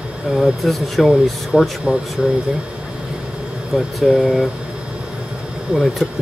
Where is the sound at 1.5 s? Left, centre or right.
Centre.